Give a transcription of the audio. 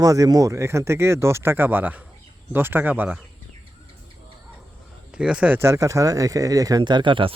মাঝি মোড়, এখান থেকে 10 টাকা ভাড়া, 10 টাকা ভাড়া, ঠিক আছে। 4 কাঠা, এখানে 4 কাঠা।